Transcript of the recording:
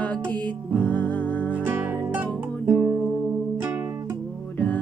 Bakit man.